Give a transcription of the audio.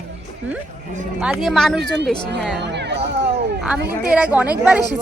আজকে মানুষজন বেশি। হ্যাঁ, আমি কিন্তু এর আগে অনেকবার এসেছি।